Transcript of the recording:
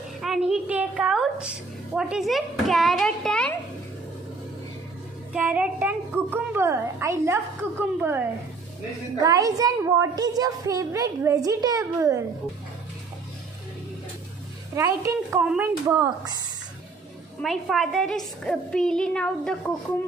And he take out, what is it? Carrot and cucumber. I love cucumber. Guys, and what is your favorite vegetable? Write in comment box. My father is peeling out the cucumber.